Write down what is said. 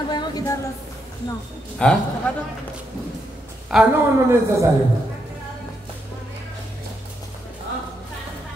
¿Podemos quitarlos? No. ¿Ah? Ah, no, no es necesario.